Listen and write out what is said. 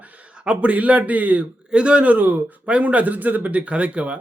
அப்படி இல்லாட்டி ஏதோ ஒரு 13வது திருத்தத்தை பற்றி கதைக்கவா?